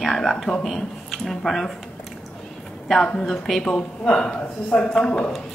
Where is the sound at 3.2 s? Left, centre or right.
Centre.